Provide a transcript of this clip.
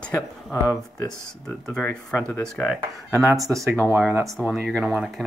Tip of this, the very front of this guy, and that's the signal wire. That's the one that you're going to want to connect.